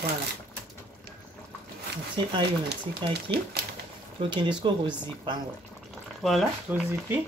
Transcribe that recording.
Voilà, natie ail natikaki. Tokende sikoyo kozipa yango. Voilà, tozipi.